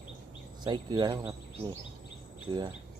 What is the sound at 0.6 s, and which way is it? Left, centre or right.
Speech, centre.